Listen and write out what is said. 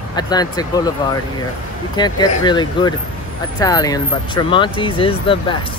Atlantic Boulevard here. You can't get really good Italian, but Tramonti's is the best.